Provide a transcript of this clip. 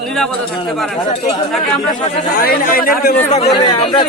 নিরাপদে থাকতে পারে না। তাকে আমরা আইনের ব্যবস্থা করবে আমরা।